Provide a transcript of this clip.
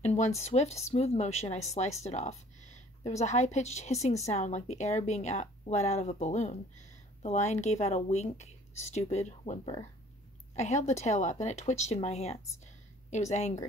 In one swift, smooth motion, I sliced it off. There was a high-pitched hissing sound like the air being let out of a balloon. The lion gave out a weak, stupid whimper. I held the tail up, and it twitched in my hands. It was angry.